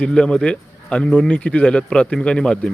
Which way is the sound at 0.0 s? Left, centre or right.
Centre.